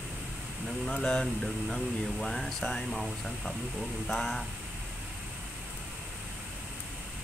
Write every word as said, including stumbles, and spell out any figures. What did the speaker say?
Nâng nó lên, đừng nâng nhiều quá, sai màu sản phẩm của người ta.